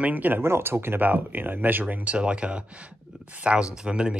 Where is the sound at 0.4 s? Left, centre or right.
Right.